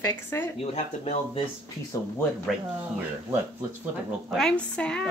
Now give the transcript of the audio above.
Fix it? You would have to mill this piece of wood right here. Look, let's flip it real quick. I'm sad.